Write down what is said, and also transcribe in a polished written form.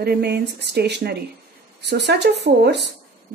remains stationary. So such a force